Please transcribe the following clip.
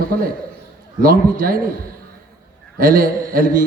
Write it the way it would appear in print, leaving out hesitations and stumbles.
সকলে long beach যায়নি, LA LB।